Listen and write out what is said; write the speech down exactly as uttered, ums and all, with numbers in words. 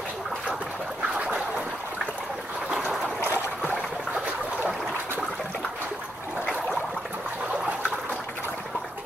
(no speech)